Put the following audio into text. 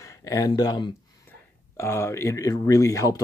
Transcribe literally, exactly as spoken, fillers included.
And um, uh, it, it really helped.